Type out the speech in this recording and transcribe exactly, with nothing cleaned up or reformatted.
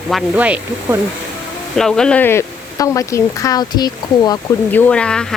วันด้วยทุกคน เราก็เลยต้องมากินข้าวที่ครัวคุณยุนะคะ